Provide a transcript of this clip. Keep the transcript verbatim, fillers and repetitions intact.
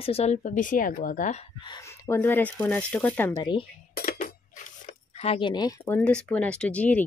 ಸ್ವಲ್ಪ ಬಿಸಿಯಾಗುವಾಗ ಒಂದೂವರೆ ಸ್ಪೂನಷ್ಟು ಕೊತ್ತಂಬರಿ, ಹಾಗೆಯೇ ಒಂದು ಸ್ಪೂನಷ್ಟು ಜೀರಿಗೆ.